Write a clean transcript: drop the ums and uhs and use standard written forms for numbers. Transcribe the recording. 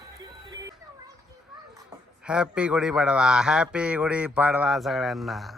Happy Gudi Padwa, happy Gudi Padwa सगळ्यांना.